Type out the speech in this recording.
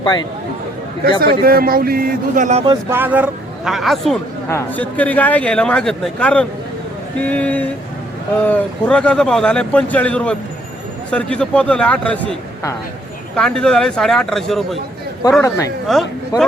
पाहिजे. कसं होतंय माऊली, दुधाला बस बाजार हा असून शेतकरी गाया घ्यायला मागत नाही, कारण की खुराकाचा भाव झालाय 45 रुपये, सरकीचं पोत झालंय 1800, कांडीचं झालंय 1850 रुपये. परवडत नाही. हं?